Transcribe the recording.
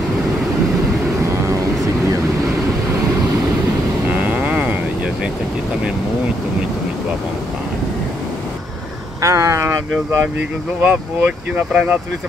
Ah, vamos seguindo. Ah, e a gente aqui também muito, muito, muito à vontade. Ah, meus amigos, numa boa aqui na Praia Naturista.